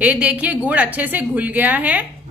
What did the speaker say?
ये देखिए गुड़ अच्छे से घुल गया है।